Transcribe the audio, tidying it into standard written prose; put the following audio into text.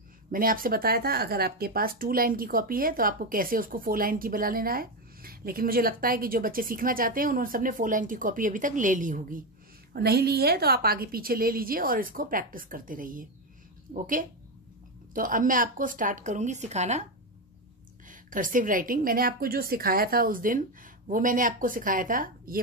मैंने आपसे बताया था अगर आपके पास 2 लाइन की कॉपी है तो आपको कैसे उसको 4 लाइन की बना लेना है, लेकिन मुझे लगता है कि जो बच्चे सीखना चाहते हैं उन्होंने सबने 4 लाइन की कॉपी अभी तक ले ली होगी, और नहीं ली है तो आप आगे पीछे ले लीजिए और इसको प्रैक्टिस करते रहिए। ओके, तो अब मैं आपको स्टार्ट करूंगी सिखाना कर्सिव राइटिंग। मैंने आपको जो सिखाया था उस दिन, वो मैंने आपको सिखाया था ये।